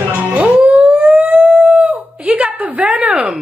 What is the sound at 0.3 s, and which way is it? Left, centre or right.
Howl, right.